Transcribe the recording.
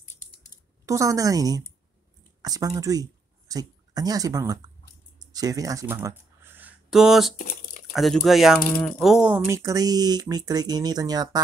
Tuh sama dengan ini. Asik banget cuy. Asik. Ini asik banget. Chef ini asik banget. Terus ada juga yang, oh, mie kerik. Mie kerik ini ternyata.